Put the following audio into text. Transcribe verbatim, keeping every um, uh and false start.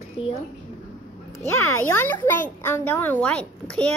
Clear. Yeah, you all look like um that one white, clear.